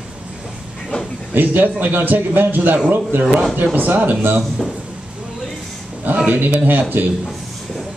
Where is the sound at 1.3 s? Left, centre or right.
Right.